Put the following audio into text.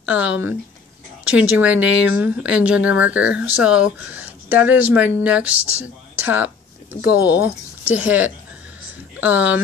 Changing my name and gender marker. So that is my next top goal to hit.